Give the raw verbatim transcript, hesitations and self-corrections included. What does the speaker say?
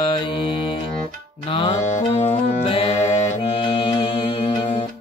ना को बैरी।